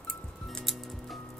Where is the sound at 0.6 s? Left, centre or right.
Centre.